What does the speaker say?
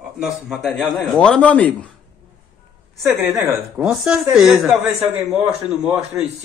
Nosso material, né, galera? Bora, meu amigo. Segredo, né, galera? Com certeza. Segredo, talvez se alguém mostre, não mostra, eu ensino.